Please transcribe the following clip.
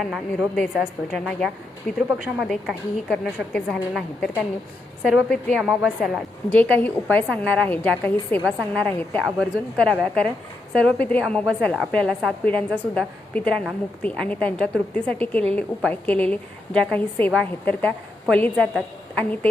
निरोप द्यायचा असतो. ज्यांना या पितृपक्षामध्ये काहीही करणं शक्य झालं नाही तर त्यांनी सर्व पितृ अमावास्याला जे काही उपाय सांगणार आहे, ज्या काही सेवा सांगणार आहे त्या आवर्जून कराव्या. कारण सर्व पितृ अमावास्याला आपल्याला 7 पिढ्यांचा सुद्धा पितरांना मुक्ती आणि त्यांच्या तृप्तीसाठी केलेले उपाय, केलेले ज्या काही सेवा आहेत तर त्या फलित जातात आणि ते.